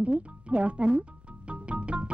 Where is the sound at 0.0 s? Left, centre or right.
Right.